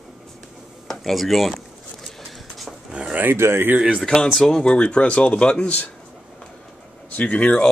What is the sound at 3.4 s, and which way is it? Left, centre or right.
Speech, right.